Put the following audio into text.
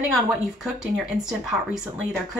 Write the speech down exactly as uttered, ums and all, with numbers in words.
Depending on what you've cooked in your Instant Pot recently, there could